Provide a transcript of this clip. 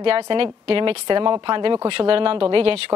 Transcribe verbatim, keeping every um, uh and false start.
Diğer sene girmek istedim ama pandemi koşullarından dolayı gençlik